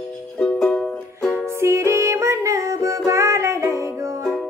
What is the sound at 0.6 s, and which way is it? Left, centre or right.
Music, centre.